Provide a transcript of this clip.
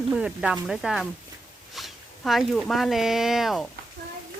มืดดำเลยจ้า พายุมาแล้ว